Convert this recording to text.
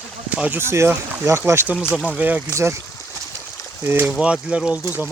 Acısu'ya yaklaştığımız zaman veya güzel vadiler olduğu zaman.